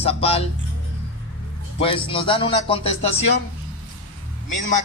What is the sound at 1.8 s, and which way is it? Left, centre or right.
Speech, centre.